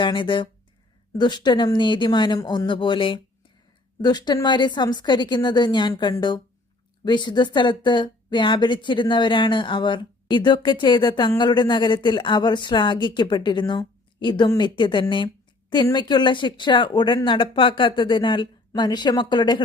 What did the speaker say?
ആണിത്. ദുഷ്ടനും നീതിമാനും ഒന്നുപോലെ. ദുഷ്ടന്മാരെ സംസ്കരിക്കുന്നത് ഞാൻ കണ്ടു. വിശുദ്ധ സ്ഥലത്ത് വ്യാപരിച്ചിരുന്നവരാണ് അവർ. ഇതൊക്കെ ചെയ്ത തങ്ങളുടെ നഗരത്തിൽ അവർ ശ്ലാഘിക്കപ്പെട്ടിരുന്നു. ഇതും മിഥ്യ തന്നെ. തിന്മയ്ക്കുള്ള ശിക്ഷ ഉടൻ നടപ്പാക്കാത്തതിനാൽ മനുഷ്യമക്കളുടെ